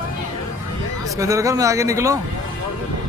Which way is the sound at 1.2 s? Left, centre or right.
Centre.